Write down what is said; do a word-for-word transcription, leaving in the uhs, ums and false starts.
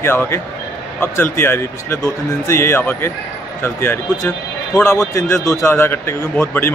की आवक है अब चलती आ रही है। पिछले दो तीन दिन से यही आवक है चलती आ रही। कुछ थोड़ा बहुत चेंजेस दो चार हज़ार कट्टे, क्योंकि बहुत बड़ी।